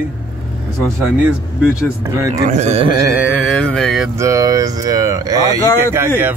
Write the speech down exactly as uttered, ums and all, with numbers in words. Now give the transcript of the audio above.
And some Chinese bitches trying to give me some coochie. This nigga dumb as hell. Hey, you can get.